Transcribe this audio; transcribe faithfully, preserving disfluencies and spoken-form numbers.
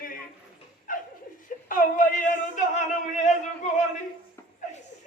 అవ్వయ్యను దానం చేసుకొని.